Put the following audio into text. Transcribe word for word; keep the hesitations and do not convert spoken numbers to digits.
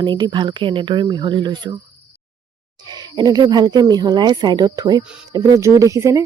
পানী দি ভালকৈ এনেদৰে মিহলি লৈছোঁ। এনেদৰে ভালকৈ মিহলাই ছাইডত থৈ এইপিনে জুই দেখিছেনে?